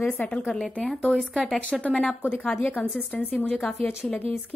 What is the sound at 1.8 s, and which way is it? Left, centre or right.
A woman's voice, left.